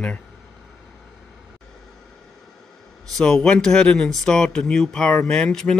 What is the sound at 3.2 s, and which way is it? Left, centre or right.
Speech, centre.